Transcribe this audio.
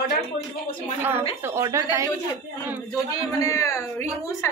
Order কৰি দিব কৈছোঁ মই সেইকাৰণে। তো অৰ্ডাৰ টাইম যদি মানে ৰিঙো।